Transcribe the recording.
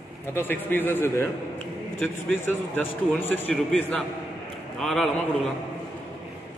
மொத்தம் 6 பீசஸ் இது. 6 pieces just 160 rupees தான். தாராளமாக கொடுக்கலாம்.